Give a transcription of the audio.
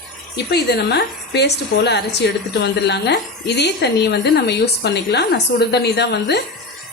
இப்போ இதை நம்ம பேஸ்ட்டு போல் அரைச்சி எடுத்துகிட்டு வந்துடலாங்க. இதே தண்ணியை வந்து நம்ம யூஸ் பண்ணிக்கலாம். நான் சுடு தண்ணி தான் வந்து.